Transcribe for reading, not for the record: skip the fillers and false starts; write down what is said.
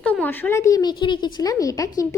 তো মশলা দিয়ে মেখে রেখেছিলাম, এটা কিন্তু।